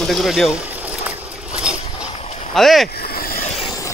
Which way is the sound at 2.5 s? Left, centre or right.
Centre.